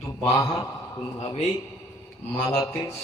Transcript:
বাঁ হাত কোনোভাবেই মালাতে।